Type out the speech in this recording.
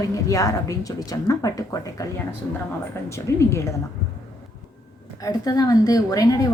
கவிஞர் யார் அப்படின்னு சொல்லி சொன்னால் பட்டுக்கோட்டை கல்யாண சுந்தரம் அவர்கள்னு சொல்லி நீங்கள் எழுதலாம். அடுத்ததாக வந்து உரைநடை.